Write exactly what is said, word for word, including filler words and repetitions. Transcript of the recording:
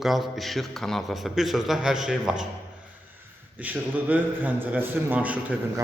Qaz, işıq, kanalizasiya. Bir sözlə hər şey var. İşıqlıdır, pəncərəsi marşrut evin.